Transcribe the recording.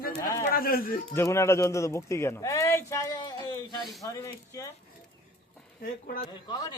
যে কোনো একটা জ্বলতে তো বকতি কেন? এই সরি, সরি এসছে। কখন?